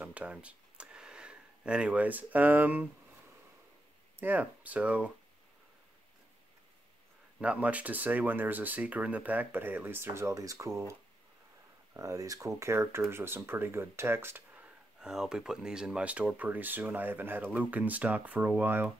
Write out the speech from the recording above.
Sometimes. Anyways, yeah, so not much to say when there's a Seeker in the pack, but hey, at least there's all these cool characters with some pretty good text. I'll be putting these in my store pretty soon. I haven't had a Luke in stock for a while.